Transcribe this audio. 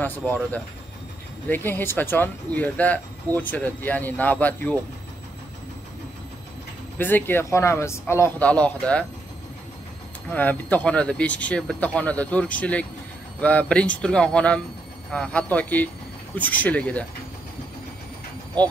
Bor edi. Lekin hech qachon u yerda очередь, ya'ni navbat yo'q. Bizniki xonamiz alohida alohida. Bitta xonada 5 kishi, bitta xonada 4 kishilik va birinchi turgan xonam hattoki 3 kishilik edi.